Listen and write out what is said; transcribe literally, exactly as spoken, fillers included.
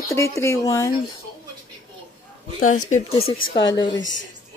three three one. Tapos fifty-six calories.